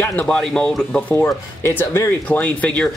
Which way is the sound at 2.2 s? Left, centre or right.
Centre.